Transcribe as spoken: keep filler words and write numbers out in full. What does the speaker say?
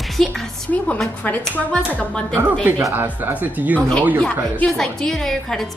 He asked me what my credit score was like a month into dating. I don't think I asked that. I said, do you okay, know your yeah. credit score? He was like, do you know your credit